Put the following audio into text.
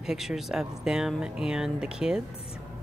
Pictures of them and the kids.